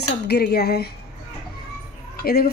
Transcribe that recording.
सब गिर गया है। ये देखो।